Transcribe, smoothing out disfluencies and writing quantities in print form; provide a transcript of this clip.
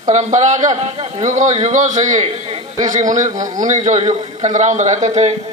परंपरागत युगों युगों से ये ऋषि मुनि जो कंदराव में रहते थे।